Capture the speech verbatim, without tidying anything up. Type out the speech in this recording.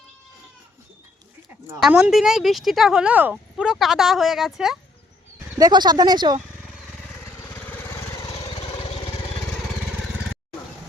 এমন দিনেই বৃষ্টিটা হলো, পুরো কাদা হয়ে গেছে। দেখো, সাবধানে এসো।